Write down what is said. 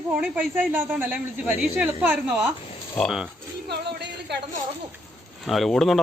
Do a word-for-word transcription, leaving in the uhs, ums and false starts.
ഫോണിൽ പൈസ ഇല്ലാത്തോണ്ടല്ലേ വിളിച്ച്. പരീക്ഷ എളുപ്പമായിരുന്നോ? ആ. ആ. ഇനിയിപ്പോ അവൾ എവിടെയെങ്കിലും കിടന്നുറങ്ങും. ആ, ഓടുന്നുണ്ടോ?